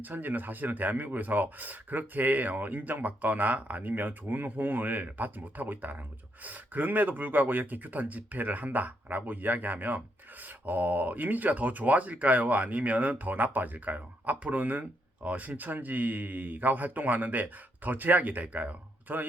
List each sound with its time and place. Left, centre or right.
0.0 s speech: right